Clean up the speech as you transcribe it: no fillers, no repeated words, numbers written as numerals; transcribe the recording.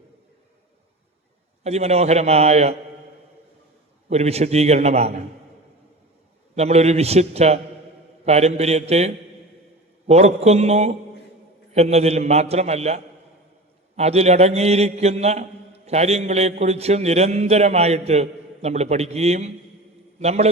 അതിമനോഹരമായ ഒരു വിശുദ്ധീകരണമാണ്. നമ്മളൊരു വിശുദ്ധ പാരമ്പര്യത്തെ ഓർക്കുന്നു എന്നതിൽ മാത്രമല്ല, അതിലടങ്ങിയിരിക്കുന്ന കാര്യങ്ങളെക്കുറിച്ച് നിരന്തരമായിട്ട് നമ്മൾ പഠിക്കുകയും നമ്മളെ